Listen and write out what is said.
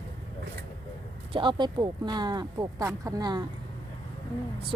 จะเอาไปปลูกนา ปลูกต๋ามคันนา